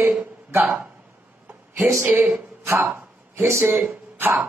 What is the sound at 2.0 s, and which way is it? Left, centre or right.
Speech, right.